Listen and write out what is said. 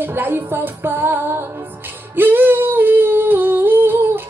Life of us. You.